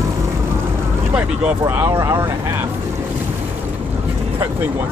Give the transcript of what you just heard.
You might be going for an hour, hour and a half. That thing.